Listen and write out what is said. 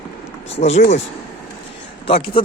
Сложилось? Так, и тогда.